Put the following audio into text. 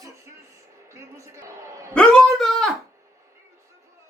Ve gol be!